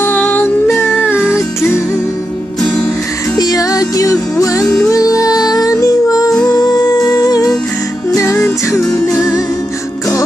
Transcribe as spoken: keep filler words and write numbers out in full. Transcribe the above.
องหน้ากัน อยากหยุดวันเวลานี้ไว้ นานเท่านานก็